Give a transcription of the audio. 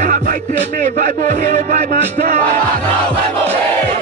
Vai tremer, vai morrer ou vai matar? Vai matar ou vai morrer?